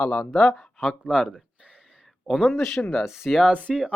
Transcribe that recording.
Alanda haklardı. Onun dışında siyasi